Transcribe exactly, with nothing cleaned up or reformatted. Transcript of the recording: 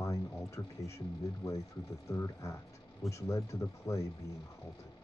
Altercation midway through the third act, which led to the play being halted.